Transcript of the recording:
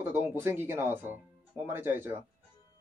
너무 못생기게 나와서. 뭔 말인지 알죠?